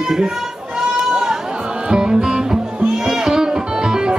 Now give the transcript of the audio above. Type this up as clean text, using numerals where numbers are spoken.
Terug.